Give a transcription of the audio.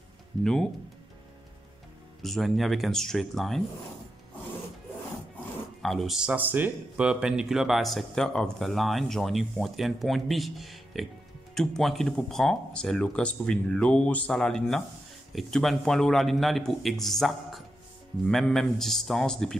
Nou zwenn li avek enn straight line. Alor, sa se perpendicular bisector of the line joining point A and point B. E tou pwin ki nou pou pran, se locus pou vinn lor sa lalinn la. E tou bann pwin lor lalinn la, li pou exak mem, mem distans depi.